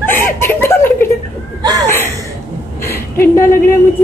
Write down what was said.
ठंडा लग रहा है, ठंडा लग रहा है मुझे।